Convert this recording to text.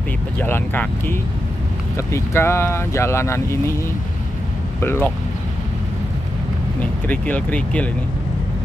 Pejalan kaki ketika jalanan ini belok. Nih kerikil-kerikil ini.